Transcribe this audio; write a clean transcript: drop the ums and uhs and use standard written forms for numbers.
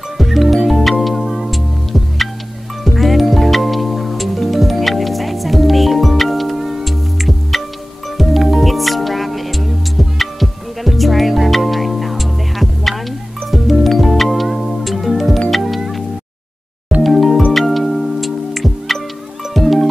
I am and I'm buying something. It's ramen. I'm gonna try ramen right now. The hot one.